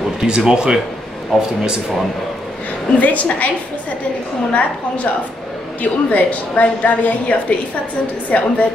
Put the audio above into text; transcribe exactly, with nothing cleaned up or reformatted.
Oder diese Woche auf der Messe vorhanden. Und welchen Einfluss hat denn die Kommunalbranche auf die Umwelt? Weil da wir ja hier auf der I F A D sind, ist ja Umwelt